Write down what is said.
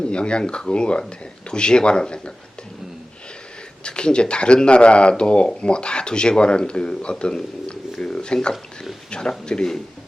영향 그건 것 같아. 도시에 관한 생각 같아. 특히 이제 다른 나라도 뭐 다 도시에 관한 그 어떤 그 생각들, 철학들이.